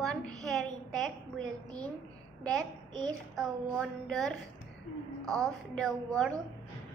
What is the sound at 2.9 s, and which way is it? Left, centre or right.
Child singing, centre.